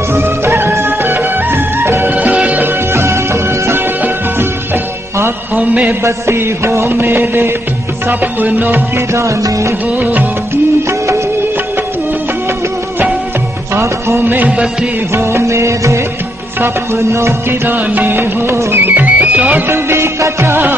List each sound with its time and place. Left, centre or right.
0.1 s music: right
2.1 s music: right
2.9 s music: right
5.9 s music: right
6.9 s a sound: right
8.1 s music: right
9.1 s music: right
9.9 s music of bollywood: right
13.7 s music of bollywood: right
14.2 s a sound: right
15.1 s music: right
17.6 s music: right
19.7 s music of bollywood: right